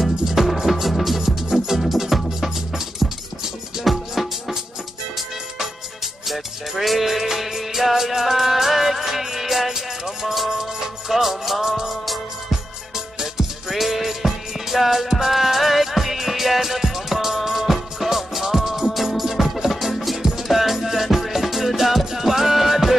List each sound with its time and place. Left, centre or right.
0.2 s music: centre
1.2 s music: centre
3.8 s music: centre
6.8 s music: centre
9.7 s music: centre
13.7 s music: centre
20.2 s music: centre
20.4 s music: centre